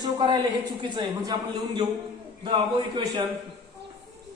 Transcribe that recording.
Show करायला हे चुकीचं आहे. म्हणजे आपण लिहून घेऊ, the above equation.